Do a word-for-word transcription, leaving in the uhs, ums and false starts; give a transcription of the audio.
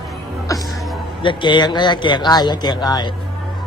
อย่าเกงอย่าเกงอ้ายอย่าเกงอ้าย